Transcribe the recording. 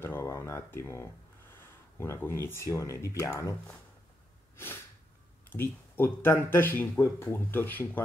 Trova un attimo una cognizione di piano di 85.50.